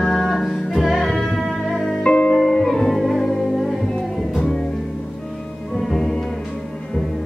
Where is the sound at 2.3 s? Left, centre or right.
Centre.